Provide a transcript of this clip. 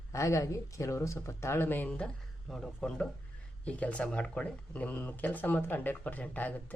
ಹಾಗಾಗಿ ಕೆಲವರು ಸ್ವಲ್ಪ ತಾಳ್ಮೆಯಿಂದ ನೋಡಿಕೊಂಡು ಈ ಕೆಲಸ ಮಾಡ್ಕೊಳ್ಳಿ. ನಿಮ್ಮ ಕೆಲಸ ಮಾತ್ರ 100% ಆಗುತ್ತೆ.